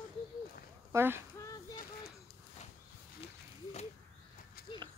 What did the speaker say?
Ouais.